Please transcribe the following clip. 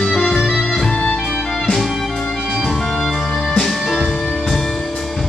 (no speech)